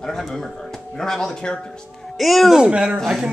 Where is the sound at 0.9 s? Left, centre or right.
Centre.